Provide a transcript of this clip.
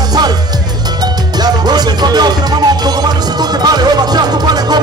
Hatari. Wewe nikwambia kina mama wa Mkongomani usitoke pale, wewe bakia tu pale ngoma.